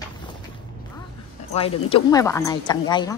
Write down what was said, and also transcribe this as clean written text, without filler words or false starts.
Quay đừng trúng mấy bà này chẳng gay lắm.